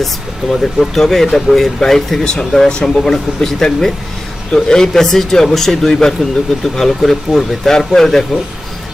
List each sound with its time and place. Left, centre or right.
0.6 s speech: centre